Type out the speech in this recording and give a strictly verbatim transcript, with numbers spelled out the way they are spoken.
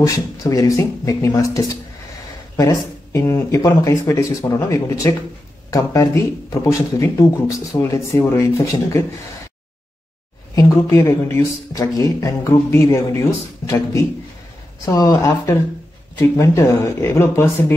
Proportion. So we are using McNemar's test. Whereas in எப்போ நம்ம chi square test use பண்ணுறோம்னா, we are going to check, compare the proportions between two groups. So let's say ஒரு infection இருக்கு. In group A we are going to use drug A and group B we are going to use drug B. So after treatment, எவ்வளோ percentage.